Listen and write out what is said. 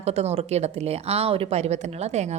കൊത്ത് നുറുക്കിയിടത്തില്ലേ, ആ ഒരു പരുവത്തിനുള്ള തേങ്ങാ.